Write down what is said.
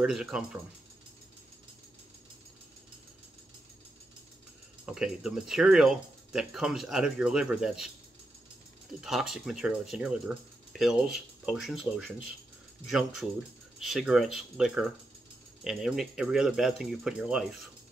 Where does it come from? Okay, the material that comes out of your liver, that's the toxic material that's in your liver, pills, potions, lotions, junk food, cigarettes, liquor, and every other bad thing you put in your life.